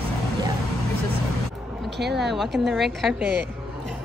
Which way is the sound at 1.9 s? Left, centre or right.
Right.